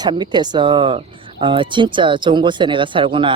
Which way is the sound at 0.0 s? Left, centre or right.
Centre.